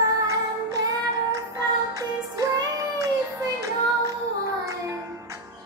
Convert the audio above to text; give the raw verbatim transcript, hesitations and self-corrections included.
I never felt this way for no one.